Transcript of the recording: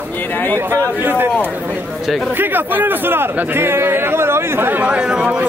Bien ahí, Pablo. Check. Chicas, ponelo solar. Gracias. Que la cámara va bien, está bien.